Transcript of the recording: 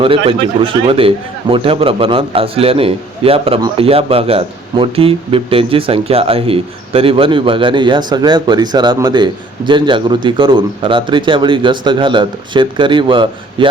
पंचक्रोशीमध्ये मोठ्या प्रमाणात असल्याने या भागात मोठी बिबट्यांची संख्या आहे. तरी वन विभागाने या सगळ्या परिसरामध्ये जनजागृती करून रात्रीच्या वेळी गस्त घालत शेतकरी व या.